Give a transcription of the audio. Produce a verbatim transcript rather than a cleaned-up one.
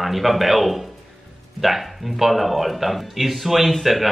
Vabbè, oh, dai, un po' alla volta. Il suo Instagram.